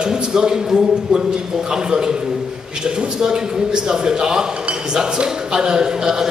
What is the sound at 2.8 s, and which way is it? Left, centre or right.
A man's voice, centre.